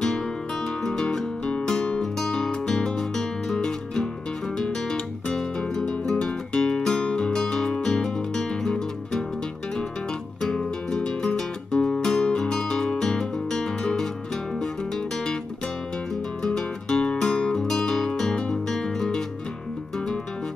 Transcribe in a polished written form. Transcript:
(no speech)